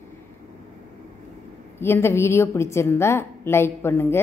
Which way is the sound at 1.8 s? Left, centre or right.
Centre.